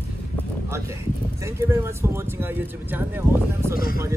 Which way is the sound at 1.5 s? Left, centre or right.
Centre.